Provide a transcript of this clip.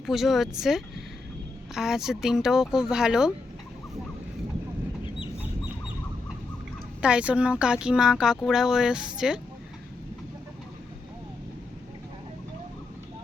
পুজো হচ্ছে। আজ দিনটাও খুব ভালো, তাই জন্য কাকিমা কাকুরাও এসছে।